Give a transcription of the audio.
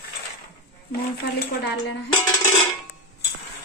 मूंगफली को डाल लेना है।